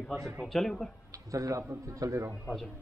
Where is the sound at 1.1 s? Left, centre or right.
Right.